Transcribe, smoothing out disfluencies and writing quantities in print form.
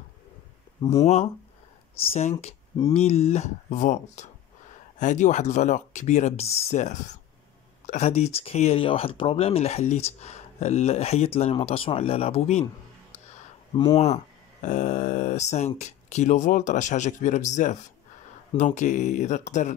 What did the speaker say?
Moins 5000 فولت، هادي واحد ال valeur كبيرة بزاف، غادي تكريا ليا واحد ال problème الا حيدت l'alimentation على la bobine. Moins 5 كيلو فولت راه شي حاجة كبيرة بزاف، donc يقدر.